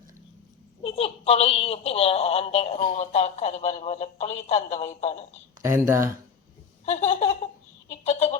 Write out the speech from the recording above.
ഇത് ഇപ്പോഴും ഈ പിന്നെ എന്റെ റൂമത്തെ ആൾക്കാർ പറയുമ്പോലെ എപ്പോഴും ഈ തന്ത വൈബാണ്. എന്താ? ഇപ്പത്തെ.